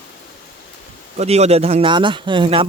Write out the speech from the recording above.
ก็ดีกว่าเดินทางน้ำนะเดินทางน้ำ